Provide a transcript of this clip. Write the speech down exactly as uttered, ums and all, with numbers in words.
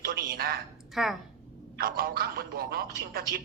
ตัวนี้นะ ค่ะ เขาก็เอาคำเพิ่นบอกเนาะสิ่งศักดิ์สิทธิ์